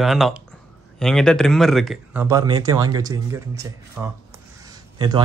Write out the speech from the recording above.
வேண்டாம், என்கிட்ட ட்ரிம்மர் இருக்குது. நான் பாரு நேற்றே வாங்கி வச்சு எங்கே இருந்துச்சே. நேற்று.